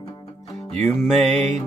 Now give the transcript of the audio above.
You made